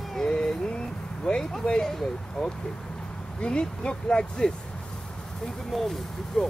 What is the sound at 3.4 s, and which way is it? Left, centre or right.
Speech, left.